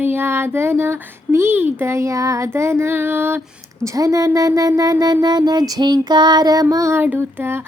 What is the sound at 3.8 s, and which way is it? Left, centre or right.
A woman's voice, right.